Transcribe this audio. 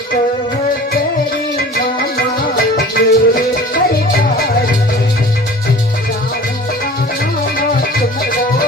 तो हो मामा मेरे परिवार के, जाऊंगा मामा तुमको।